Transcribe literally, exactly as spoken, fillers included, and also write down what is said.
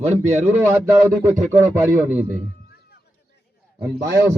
પણ બેરુરો હાથ દાડો કોઈ ઠેકાણો પાડ્યો નહીં તે. અને બાયો.